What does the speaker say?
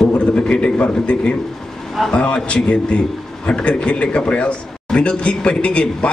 Over the wicket एक बार फिर देखिए, अच्छी गेंद थी, हटकर खेलने का प्रयास। विनोद की पहली गेंद।